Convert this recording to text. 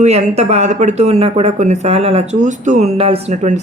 నువ్వు ఎంత బాధపడుతూ ఉన్నా కూడా కొన్నిసార్లు అలా చూస్తూ ఉండాల్సినటువంటి.